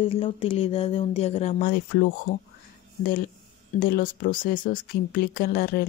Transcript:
Es la utilidad de un diagrama de flujo de los procesos que implican la